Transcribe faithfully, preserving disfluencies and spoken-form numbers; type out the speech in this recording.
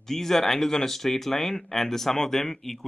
These are angles on a straight line and the sum of them equals